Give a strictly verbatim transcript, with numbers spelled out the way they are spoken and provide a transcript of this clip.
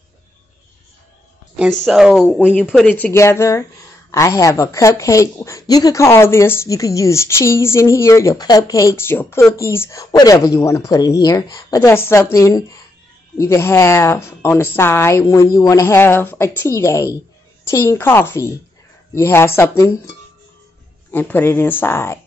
And so when you put it together, I have a cupcake. You could call this, you could use cheese in here, your cupcakes, your cookies, whatever you want to put in here. But that's something you could have on the side when you want to have a tea day, tea and coffee. You have something and put it inside.